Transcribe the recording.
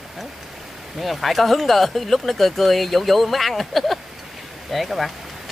Đó. Nhưng mà phải có hứng cơ, lúc nó cười cười dụ dụ mới ăn. Vậy các bạn.